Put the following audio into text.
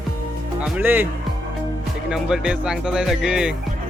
कांबळे एक number taste सांगतात आहे सगळे.